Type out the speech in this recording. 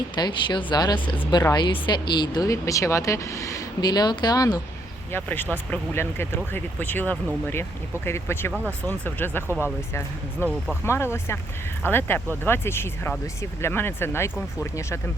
Так що зараз збираюся і йду відпочивати біля океану. Я прийшла з прогулянки, трохи відпочила в номері, і поки відпочивала, сонце вже заховалося. Знову похмарилося, але тепло, 26 градусів. Для мене це найкомфортніша.